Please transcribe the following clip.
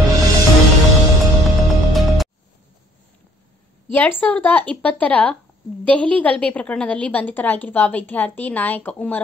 2020ರ ದೆಹಲಿ ಗಲಭೆ ಪ್ರಕರಣದಲ್ಲಿ ಬಂಧಿತರಾಗಿರುವ ವಿದ್ಯಾರ್ಥಿ ನಾಯಕ ಉಮರ್.